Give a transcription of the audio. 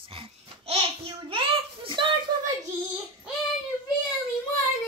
If your name starts with a G and you really want